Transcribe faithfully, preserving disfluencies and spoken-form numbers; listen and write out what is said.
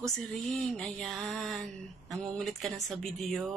Ko si Ring, ayan. Nangungulit ka na sa video.